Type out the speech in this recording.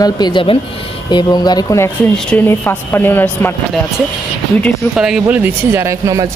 পেয়ে যাবেন এবং গাড়ির কোনো অ্যাক্সিডেন্ট হিস্ট্রি নেই, ফার্স্ট পার্টি ওনার স্মার্ট কার্ডে আছে। ভিডিও শুরু করার আগে বলে দিচ্ছি, যারা এখন আমার